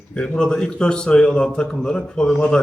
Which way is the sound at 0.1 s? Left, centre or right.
Centre.